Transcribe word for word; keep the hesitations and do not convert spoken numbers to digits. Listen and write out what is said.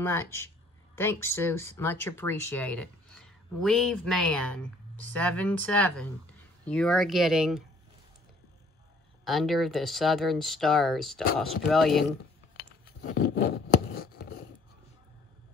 Much. Thanks, Sue. Much appreciated. Weave Man seven seven. You are getting Under the Southern Stars, the Australian.